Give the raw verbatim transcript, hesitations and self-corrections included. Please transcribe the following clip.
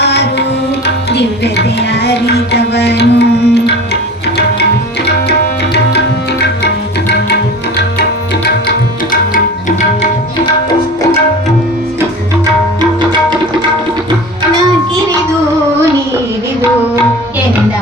ದಿವ್ಯತೆ ಅರಿತವನು. ನಾಕಿರಿದು ನೀರಿದು ಎಂದ.